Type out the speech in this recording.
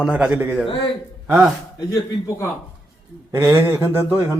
কাজে লেগে যাবে। হ্যাঁ, এই যে পিন পোকা। এখান দেন তো, এখান।